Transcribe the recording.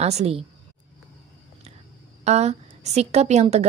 Asli. A. Sikap yang tegas.